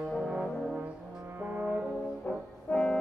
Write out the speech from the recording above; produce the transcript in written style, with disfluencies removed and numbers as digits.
(no speech)